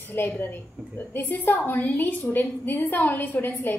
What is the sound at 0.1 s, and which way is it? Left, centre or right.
A woman's voice, left.